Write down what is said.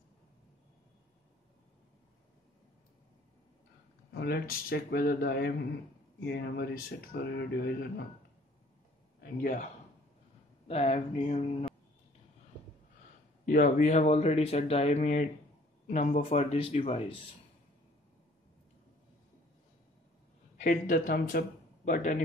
Now let's check whether the IMEI number is set for your device or not. And yeah, the IMEI, yeah, we have already set the IMEI number for this device. Hit the thumbs up button.